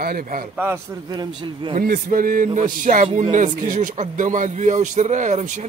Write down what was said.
بحالي بحال 13 درهم جلبانه. بالنسبة لي الشعب والناس كيجيو يتقداو مع البيع والشراء راه ماشي.